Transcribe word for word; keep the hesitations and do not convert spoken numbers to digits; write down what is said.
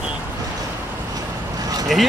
Ja, hier.